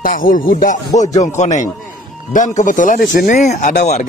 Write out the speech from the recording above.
Miftahul Huda Bojongkoneng. Dan kebetulan di sini ada warga.